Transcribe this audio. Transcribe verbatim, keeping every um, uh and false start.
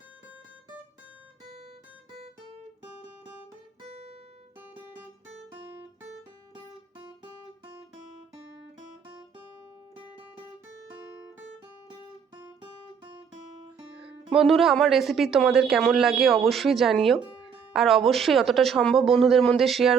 বন্ধুরা, আমার রেসিপি তোমাদের কেমন লাগে অবশ্যই জানিও, আর অবশ্যই যতটা সম্ভব বন্ধুদের মধ্যে শেয়ার।